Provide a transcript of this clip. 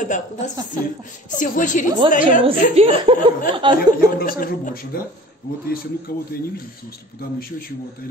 Да, у нас все в очередь Вот в чем стоят. Успех. Я вам расскажу больше, да? Вот если, ну, кого-то я не видел сослепу, там еще чего-то.